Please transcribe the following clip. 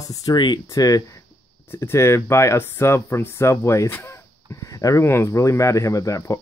The street to buy a sub from Subway. Everyone was really mad at him at that